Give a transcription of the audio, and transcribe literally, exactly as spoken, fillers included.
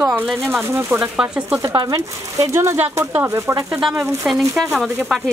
অনলাইনের মাধ্যমে product purchase করতে পারবেন। এর জন্য যা করতে হবে, প্রোডাক্টের দাম এবং সেন্ডিং চার্জ আমাদেরকে পাঠিয়ে।